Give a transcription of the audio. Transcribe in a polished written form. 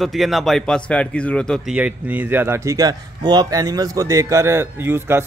होती है, ना बाईपास फैट की ज़रूरत होती है इतनी ज़्यादा, ठीक है। वो आप एनिमल्स को देखकर यूज़ कर।